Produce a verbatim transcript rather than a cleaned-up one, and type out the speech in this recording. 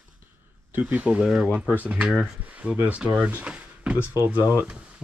Two people there, one person here, a little bit of storage. This folds out.